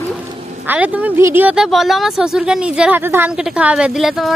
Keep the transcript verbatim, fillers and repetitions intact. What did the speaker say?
আরে তুমি ভিডিওতে বলো আমার শ্বশুরকে নিজের হাতে ধান কেটে খাওয়াবে, দিলে তোমার।